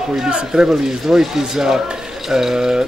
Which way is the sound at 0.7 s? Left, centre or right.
Centre.